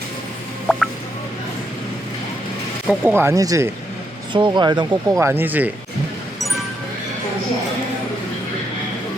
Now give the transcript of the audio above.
꼬꼬가 아니지. 수호가 알던 꼬꼬가 아니지.